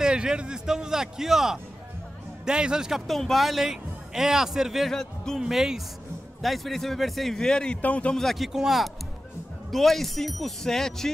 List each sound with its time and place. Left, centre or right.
0.0 s a man's voice: centre
3.1 s a man's voice: centre
4.9 s speech: centre
5.4 s a man's voice: centre
8.2 s a man's voice: centre